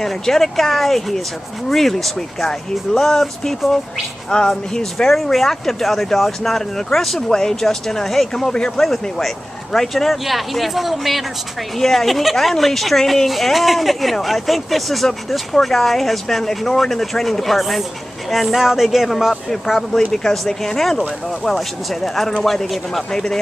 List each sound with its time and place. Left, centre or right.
0.0 s speech: centre
4.3 s speech: left; by 19.3 s centre
19.9 s speech: centre